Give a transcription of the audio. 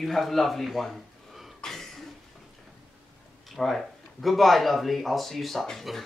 You have a lovely one. All right. Goodbye, lovely. I'll see you Saturday.